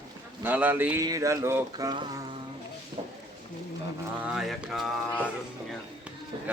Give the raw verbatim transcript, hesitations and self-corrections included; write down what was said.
నలలీడలోక నాయకారుణ్య.